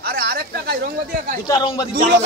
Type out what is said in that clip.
আরে আরেকটা কাই রংবাদি কাই? দুটা রংবাদি।